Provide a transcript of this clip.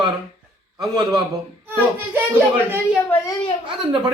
அங்க வந்து பார்ப்போம். போ, உடுப்பை கழட்டு. சரியப்பா சரியப்பா. அது என்ன?